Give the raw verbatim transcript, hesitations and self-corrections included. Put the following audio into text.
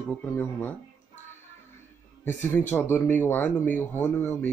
Chegou pra me arrumar. Esse ventilador meio Arno, meio Ronald, meio.